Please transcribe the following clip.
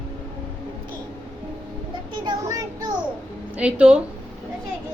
এই তো।